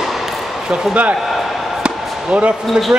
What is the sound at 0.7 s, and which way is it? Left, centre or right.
Speech, right.